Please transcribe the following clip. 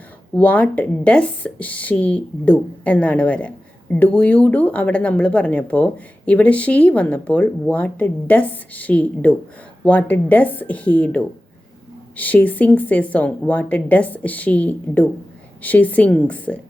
What does she do എന്നാണ് വരിക. Do you do അവിടെ നമ്മൾ പറഞ്ഞപ്പോൾ ഇവിടെ ഷീ വന്നപ്പോൾ what does she do? What does he do? She sings a song. What does she do? She sings.